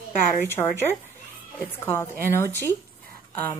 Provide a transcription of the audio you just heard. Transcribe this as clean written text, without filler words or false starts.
Battery charger. It's called Innogie.